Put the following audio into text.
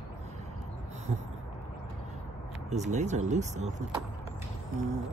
His legs are loose though. Look.